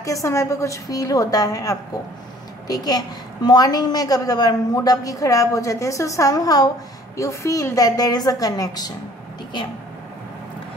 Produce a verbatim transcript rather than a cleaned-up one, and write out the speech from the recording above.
के समय पे कुछ फील होता है आपको, ठीक है। मॉर्निंग में कभी कभार मूड आपकी ख़राब हो जाती है, so somehow you feel that there is a connection, ठीक है।